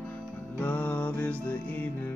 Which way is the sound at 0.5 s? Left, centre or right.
Left.